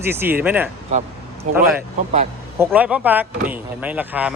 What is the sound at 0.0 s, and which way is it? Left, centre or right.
A man's voice, centre.